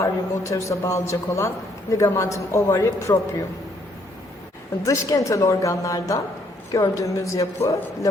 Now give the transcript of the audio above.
Ovarium uterusa bağlayacak olan ligamentum ovarii proprium. Dış genital organlardan gördüğümüz yapı.